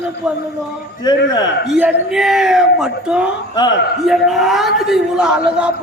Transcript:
பண்ணணும்? தெரியல. என்னே மட்டும் என்னத்துக்கு இவ்வளவு அழகா.